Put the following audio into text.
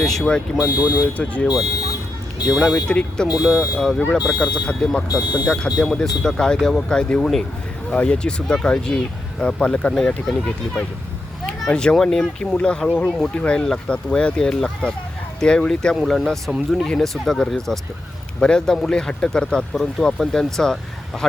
शिवाय किमान दोन वेळचं जेवण, जेवणाव्यतिरिक्त मुलं वेगवेगळ्या प्रकारचं खाद्य मागतात, पण त्या खाद्यामध्ये सुद्धा काय द्यावं, काय देऊ नये याचीसुद्धा काळजी पालकांना या ठिकाणी घेतली पाहिजे. आणि जेव्हा नेमकी मुलं हळूहळू मोठी व्हायला लागतात, वयात यायला लागतात, त्यावेळी त्या मुलांना समजून घेणंसुद्धा गरजेचं असतं. बऱ्याचदा मुले हट्ट करतात, परंतु आपण त्यांचा हट्ट.